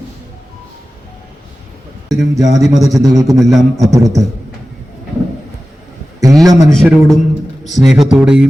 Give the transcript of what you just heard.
ജാതിമത ചിന്തകൾക്കുമെല്ലാം അപ്പുറത്ത് എല്ലാ മനുഷ്യരോടും സ്നേഹത്തോടെയും.